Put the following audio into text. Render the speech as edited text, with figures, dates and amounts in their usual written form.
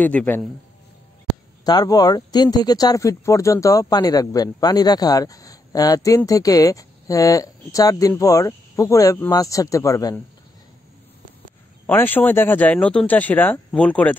দিবেন। তারপর 3 থেকে 4 ফিট পর্যন্ত পানি রাখবেন। পানি রাখার 3 থেকে 4 দিন পর পুকুরে মাছ ছাড়তে পারবেন। অনেক সময় দেখা যায় নতুন চাষিরা ভুল করে।